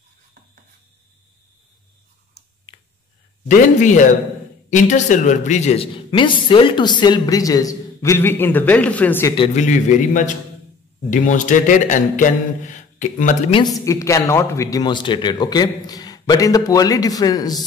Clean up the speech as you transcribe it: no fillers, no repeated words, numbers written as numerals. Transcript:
Then we have intercellular bridges, means cell to cell bridges will be in the well differentiated will be very much demonstrated and can means it cannot be demonstrated, okay. But in the poorly